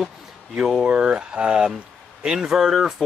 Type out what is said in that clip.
your inverter.